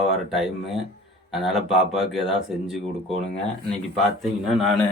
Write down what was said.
வர டைமு. அதனால் பாப்பாவுக்கு ஏதாவது செஞ்சு கொடுக்கணுங்க. இன்றைக்கி பார்த்தீங்கன்னா நான்.